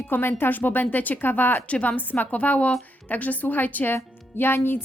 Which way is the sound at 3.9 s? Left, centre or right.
Left.